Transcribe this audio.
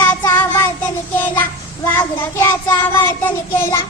वार त्याने केला, वाघ नख्याचा वार त्याने केला.